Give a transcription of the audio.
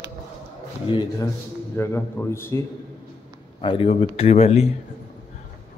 ये इधर जगह थोड़ी सी आयरियो विक्ट्री वैली।